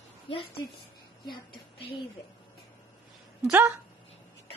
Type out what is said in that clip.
You have to pave it. Unsa?